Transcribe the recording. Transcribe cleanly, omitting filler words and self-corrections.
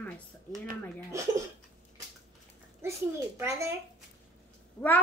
You're not my dad. Listen to you, brother.